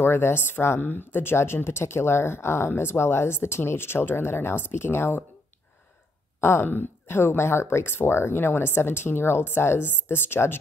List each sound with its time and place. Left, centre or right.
0.0 s speech: left
0.7 s a woman's voice: left
1.1 s speech: left
6.6 s a woman's voice: left
7.1 s speech: left